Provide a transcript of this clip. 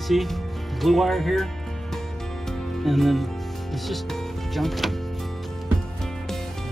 See, blue wire here, and then it's just junk.